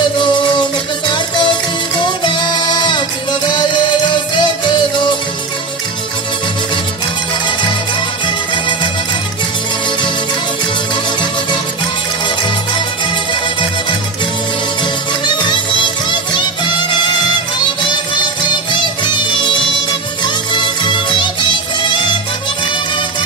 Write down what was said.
Mas casar contigo não, tira daí o sentido.